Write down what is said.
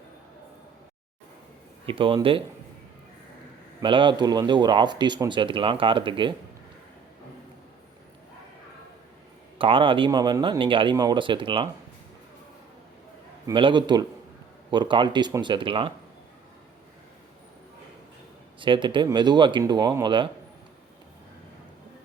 இப்போ வந்து மிளகாத்தூள் வந்து ஒரு 1/2 டீஸ்பூன் சேர்த்துக்கலாம் காரத்துக்கு. காரம் அதிகமாக வேணும்னா நீங்கள் அதிகமாக கூட சேர்த்துக்கலாம். மிளகுத்தூள் ஒரு 1/4 டீஸ்பூன் சேர்த்துக்கலாம். சேர்த்துட்டு மெதுவாக கிண்டுவோம்.